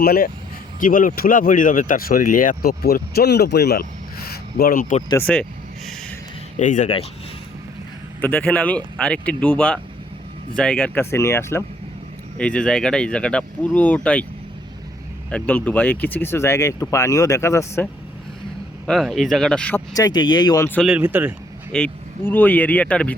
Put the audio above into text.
মানে কি বলবো, ঠুলা পড়ে যাবে তার শরীরে, এত প্রচণ্ড পরিমাণ গরম পড়তেছে এই জায়গায়। তো দেখেন আমি আরেকটি ডুবা জায়গার কাছে নিয়ে আসলাম। এই যে জায়গাটা, এই জায়গাটা পুরোটাই একদম ডুবা। এই কিছু কিছু জায়গায় একটু পানিও দেখা যাচ্ছে। হ্যাঁ, এই জায়গাটা সবচাইতে এই অঞ্চলের ভিতরে, এই পুরো এরিয়াটার ভিতরে।